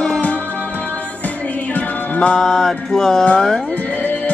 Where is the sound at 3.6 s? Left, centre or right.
Left.